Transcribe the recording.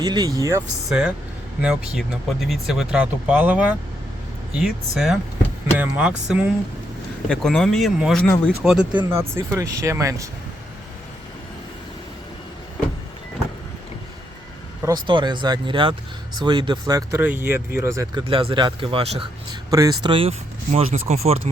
Є все необхідно. Подивіться витрату палива, і це не максимум економії, можна виходити на цифри ще менше. Просторий задній ряд, свої дефлектори, є дві розетки для зарядки ваших пристроїв. Можна з комфортом.